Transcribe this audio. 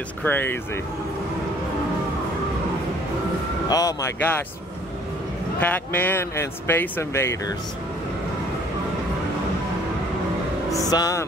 Is crazy. Oh my gosh. Pac-Man and Space Invaders. Son.